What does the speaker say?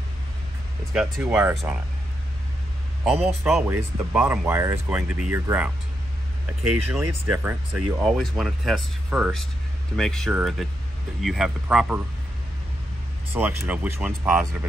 It's got two wires on it. Almost always the bottom wire is going to be your ground. Occasionally it's different, so you always want to test first to make sure that you have the proper selection of which one's positive.